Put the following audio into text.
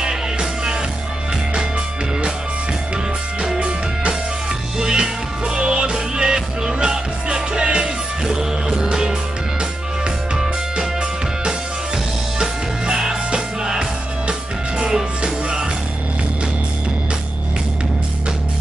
Basement, where our secrets sleep. Will you pour the liquor up the staircase, girl? We'll pass the flask and close your eyes.